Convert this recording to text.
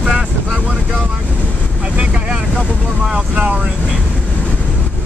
Fast as I want to go, I think I had a couple more miles an hour in me.